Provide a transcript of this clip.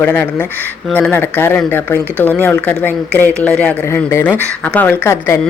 നടന്ന് ഇങ്ങനെ നടക്കാറുണ്ട്. അപ്പോൾ എനിക്ക് തോന്നി അവൾക്കത് ഭയങ്കരമായിട്ടുള്ള ഒരു ആഗ്രഹം ഉണ്ടെന്ന്. അപ്പോൾ അവൾക്ക് അത് തന്നെ.